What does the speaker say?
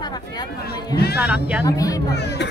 Rakyat namanya. Rasa rakyat. Tapi.